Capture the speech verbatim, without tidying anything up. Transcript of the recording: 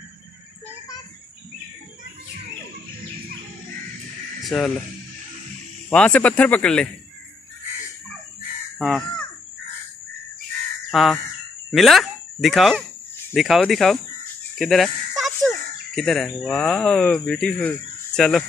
चलो वहां से पत्थर पकड़ ले। हाँ हाँ मिला, दिखाओ दिखाओ दिखाओ, किधर है किधर है? वाह ब्यूटीफुल। चलो।